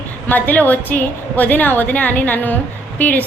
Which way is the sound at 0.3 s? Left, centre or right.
Left.